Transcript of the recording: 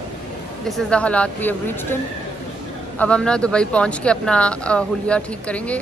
This is the हालात we have reached in. अब हम ना दुबई पहुंच के अपना हुलिया ठीक करेंगे।